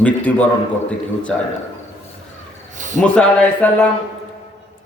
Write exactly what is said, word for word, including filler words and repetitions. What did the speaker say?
মৃত্যুবরণ করতে কেউ চায় না। মুসা আলাইহিস সালাম।